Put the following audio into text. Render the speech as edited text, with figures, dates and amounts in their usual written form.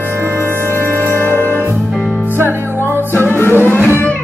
21 so.